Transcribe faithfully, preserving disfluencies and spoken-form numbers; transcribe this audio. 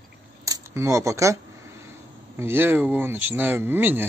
Ну а пока я его начинаю менять.